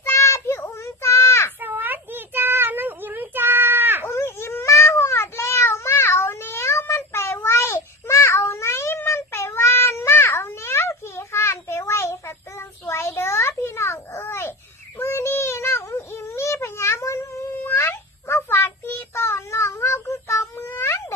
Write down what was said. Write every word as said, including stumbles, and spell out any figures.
จ้าพี่อุ้มจ้า สวัสดีจ้าน้องอิมจ้า อุ้มอิมมาหอดแล้วมาเอาแนวมันไปไว้ มาเอาไหนมันไปวานมาเอาแนวขี่ข้านไปไว้สะเตือนสวยเด้อพี่น้องเอ้ยมือนี้น้องอุ้มอิมมีพญามวนมวนๆมาฝากพี่ตอนน้องเฮาคือเก่าเหมือน